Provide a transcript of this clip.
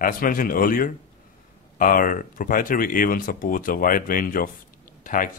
As mentioned earlier, our proprietary AVINS supports a wide range of tags